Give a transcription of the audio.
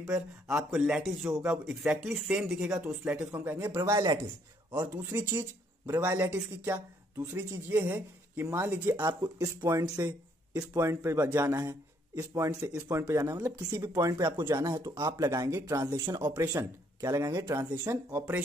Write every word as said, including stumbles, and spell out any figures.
पर आपको लैटिस जो होगा वो एग्जैक्टली सेम दिखेगा, तो उस लैटिस को हम कहेंगे ब्रवाई लैटिस। और दूसरी चीज ब्रवाई लैटिस की क्या, दूसरी चीज ये है कि मान लीजिए आपको इस पॉइंट से इस पॉइंट पे जाना है, इस पॉइंट से इस पॉइंट पे जाना है, मतलब किसी भी पॉइंट पे आपको जाना है तो आप लगाएंगे ट्रांसलेशन ऑपरेशन। क्या लगाएंगे? Translation operation.